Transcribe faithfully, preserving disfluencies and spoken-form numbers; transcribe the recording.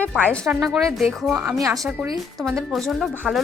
পায়েস রান্না করে দেখো, আমি আশা করি তোমাদের প্রচণ্ড ভালো।